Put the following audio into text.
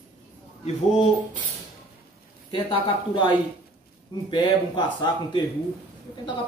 E vou tentar capturar aí um peba, um caçaco, um teju. Vou tentar